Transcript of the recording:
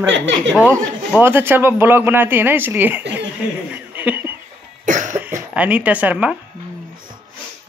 वो बहुत अच्छा ब्लॉग बनाती है ना, इसलिए। अनीता शर्मा।